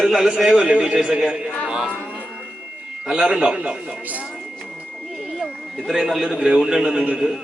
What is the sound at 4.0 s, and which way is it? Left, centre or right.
Speech, right.